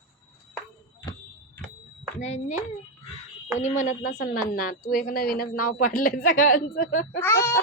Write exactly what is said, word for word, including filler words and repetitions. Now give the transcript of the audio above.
नाही नाही, कोणी म्हणत नसेल नन्ना, तू एक नवीनच नाव पाडलंय सगळ्यांचं.